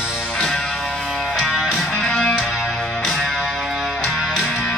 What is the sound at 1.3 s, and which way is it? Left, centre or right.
Music, left.